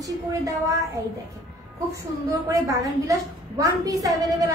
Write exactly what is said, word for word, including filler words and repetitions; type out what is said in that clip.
করে দেওয়া। এই দেখেন, খুব সুন্দর করে বাগান বিলাস, one piece available.